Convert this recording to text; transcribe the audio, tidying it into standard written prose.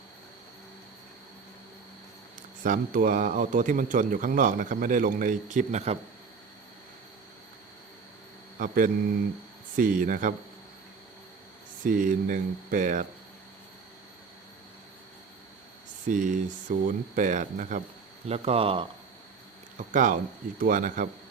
3 ตัวเอาตัวที่มันชนอยู่ข้างนอกนะครับ ไม่ได้ลงในคลิปนะครับ เอาเป็น 4 นะครับ 418 408 นะครับ แล้วก็เอา 9 อีกตัวนะครับ